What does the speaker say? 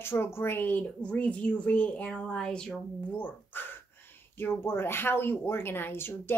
Retrograde, review, reanalyze your work, how you organize your day.